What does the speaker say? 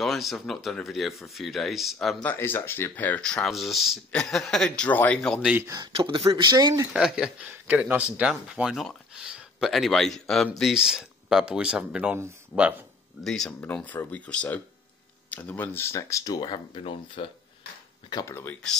Guys, I've not done a video for a few days. That is actually a pair of trousers drying on the top of the fruit machine. Get it nice and damp, why not? But anyway, these bad boys haven't been on, well, these haven't been on for a week or so. And the ones next door haven't been on for a couple of weeks.